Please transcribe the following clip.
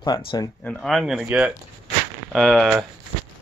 Plants in, and I'm gonna get.